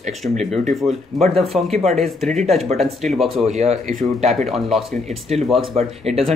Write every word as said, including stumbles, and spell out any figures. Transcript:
Extremely beautiful. But the funky part is three D touch button still works over here. If you tap it on lock screen, it still works, but it doesn't